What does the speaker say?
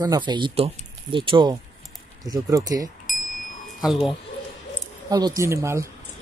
Suena feíto. De hecho, pues yo creo que algo tiene mal.